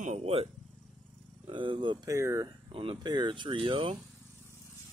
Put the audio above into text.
Or what? A little pear on the pear tree, y'all.